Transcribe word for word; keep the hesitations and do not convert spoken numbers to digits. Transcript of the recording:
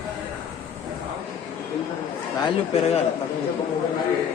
Value పెరగాలి, తక్కువ.